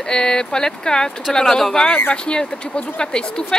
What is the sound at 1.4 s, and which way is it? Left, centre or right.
Speech, centre.